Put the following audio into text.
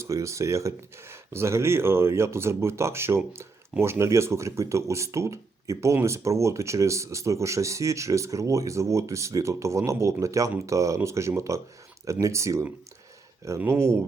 І все. Взагалі, я тут зробив так, що можна леску кріпити ось тут і повністю проводити через стойку шасі, через крило і заводити сюди. Тобто вона була б натягнута, ну, скажімо так, одне цілим. Ну,